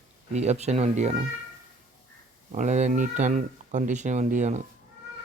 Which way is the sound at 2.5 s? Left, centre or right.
Right.